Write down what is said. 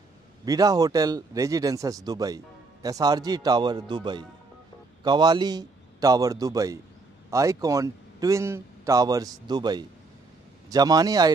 Bida hotel residences Dubai, SRG tower Dubai, Kawali tower Dubai, Icon twin towers Dubai, Zamani.